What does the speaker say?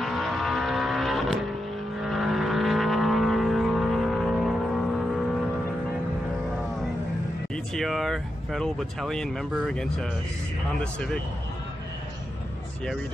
GTR Federal Battalion member against a Honda Civic. See how we